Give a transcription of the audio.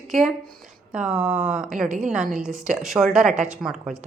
ನೋಡಿ, ನಾನು ಇಲ್ಲಿ just shoulder attach ಮಾಡ್ಕೊಳ್ತಾ.